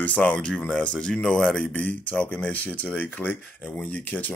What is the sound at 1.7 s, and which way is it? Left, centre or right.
Speech, left.